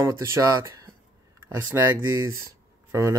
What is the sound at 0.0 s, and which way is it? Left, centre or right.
Speech, centre.